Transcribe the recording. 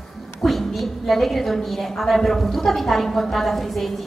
Quindi le allegre donnine avrebbero potuto abitare in contrada Friseti